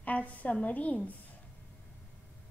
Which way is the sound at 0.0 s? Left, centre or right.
Left.